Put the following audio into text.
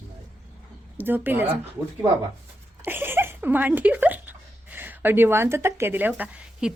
झोपेल. बाळा, उठ की बाबा. मांडीवर निवांत तक्क्या दिल्या हो का. ही.